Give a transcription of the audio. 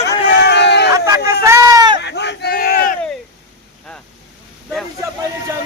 आता कसं? दरीच्या पाण्याच्या.